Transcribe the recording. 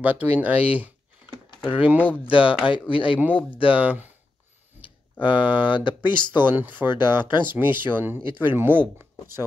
But when I move the piston for the transmission, it will move.